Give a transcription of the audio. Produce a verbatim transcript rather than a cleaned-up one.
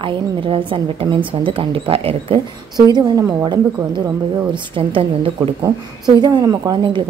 Iron, minerals and vitamins வந்து கண்டிப்பாக இருக்குது. ஸோ இது வந்து நம்ம உடம்புக்கு வந்து ரொம்பவே ஒரு ஸ்ட்ரென்தன் வந்து கொடுக்கும். ஸோ இதை வந்து நம்ம குழந்தைங்களுக்கு.